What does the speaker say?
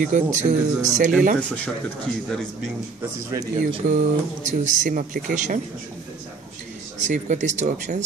You go to cellular. M-Pesa shortcut key that is ready. You go to SIM application. So you've got these two options.